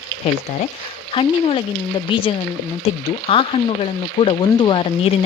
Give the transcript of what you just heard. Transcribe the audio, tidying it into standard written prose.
ಹೇಳ್ತಾರೆ. ಹಣ್ಣಿನೊಳಗಿನಿಂದ ಬೀಜಗಳನ್ನು ತೆಗೆದು ಆ ಹಣ್ಣುಗಳನ್ನು ಕೂಡ ಒಂದು ವಾರ ನೀರಿನ.